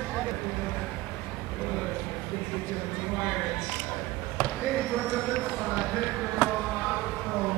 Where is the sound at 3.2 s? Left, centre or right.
Centre.